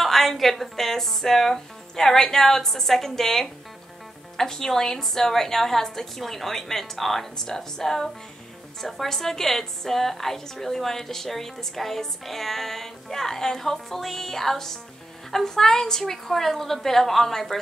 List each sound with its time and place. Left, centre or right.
0.0 s a woman's voice: centre
8.8 s a woman's voice: centre